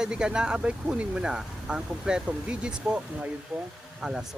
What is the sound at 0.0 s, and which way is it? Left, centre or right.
Speech, centre.